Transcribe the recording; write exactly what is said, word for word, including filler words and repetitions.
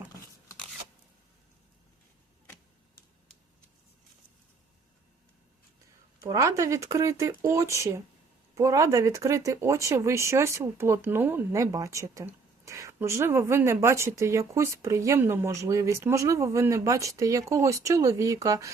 Порада відкрити очі. Порада відкрити очі, ви щось вплотну не бачите. Можливо, ви не бачите якусь приємну можливість, можливо, ви не бачите якогось чоловіка.